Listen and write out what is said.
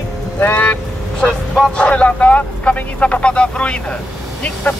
Przez 2-3 lata kamienica popada w ruinę. Nikt z tym